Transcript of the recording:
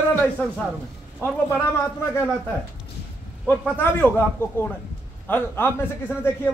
है इस संसार में, और वो बड़ा महात्मा कहलाता है, और पता भी होगा आपको कौन है। और आप में से किसने देखी है?